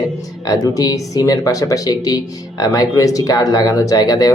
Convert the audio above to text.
দুটি সিমের পাশাপাশি একটি micro SD card লাগানোর জায়গা দেওয়া।